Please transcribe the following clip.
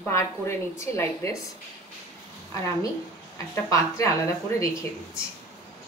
বার করে নিচ্ছি like this, আর আমি একটা পাত্রে আলাদা করে রেখে দিচ্ছি।